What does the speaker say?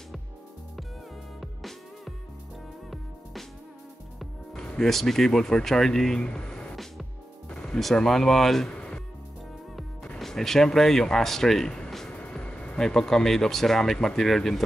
USB cable for charging, user manual, and syempre yung ashtray. May pagka made of ceramic material yung.